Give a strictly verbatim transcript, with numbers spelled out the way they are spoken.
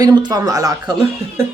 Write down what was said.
Benim mutfağımla alakalı.